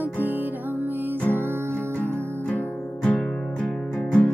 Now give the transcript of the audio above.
की रमज़ान।